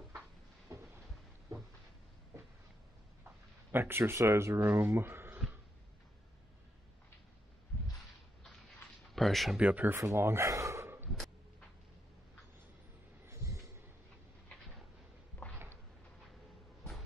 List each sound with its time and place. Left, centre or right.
0.7 s a sound: right
3.7 s speech: right
9.1 s a sound: centre
9.6 s speech: centre
9.8 s speech: right
13.2 s vehicle: right